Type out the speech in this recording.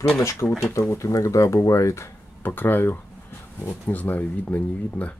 Пленочка вот эта вот иногда бывает по краю. Вот не знаю, видно, не видно.